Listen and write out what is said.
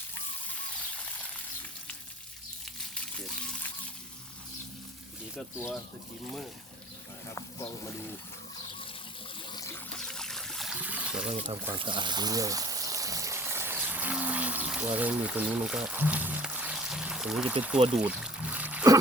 เสร็จ ทีนี้ก็ตัว skimmer มาครับกล้องมาดู เราก็จะทำความสะอาดเรื่อยๆว่าถ้าไม่มีตัวนี้มันก็ ตัวนี้จะเป็นตัวดูด